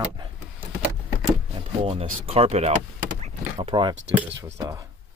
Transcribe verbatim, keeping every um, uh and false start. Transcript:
And pulling this carpet out. I'll probably have to do this with uh,